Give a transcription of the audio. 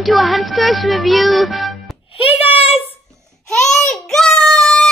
To Hamster's Review. Hey guys! Hey guys!